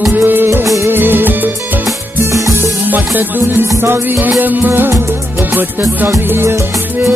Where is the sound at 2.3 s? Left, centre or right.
Right.